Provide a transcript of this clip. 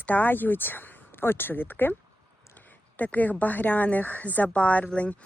Стають очитки таких багряних забарвлень.